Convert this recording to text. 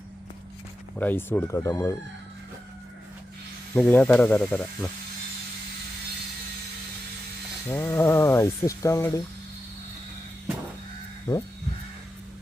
ഒരു ഐസ് കൊടുക്കാം കേട്ടോ നമ്മൾ. നിനക്ക് ഞാൻ തരാം തരാം തരാം. എന്നാ. ആ ഐസ് ഇഷ്ടമാണല്ലോടി. ഏ?